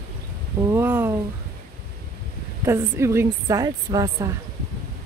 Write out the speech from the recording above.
Wow. Das ist übrigens Salzwasser.